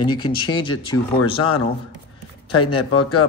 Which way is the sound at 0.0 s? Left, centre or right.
Centre.